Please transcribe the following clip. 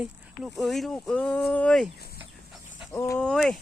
ลูกเอ้ยลูกเอ้ย โอ้ย